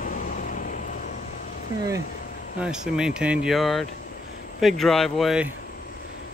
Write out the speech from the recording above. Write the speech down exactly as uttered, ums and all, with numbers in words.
Very nicely maintained yard. Big driveway.